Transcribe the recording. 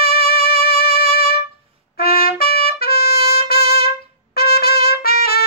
(no speech)